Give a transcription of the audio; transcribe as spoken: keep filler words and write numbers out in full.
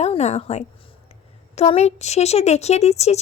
না হয়। তো আমি শেষে দেখিয়ে দিচ্ছি।